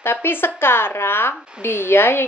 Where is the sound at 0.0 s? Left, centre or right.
Left.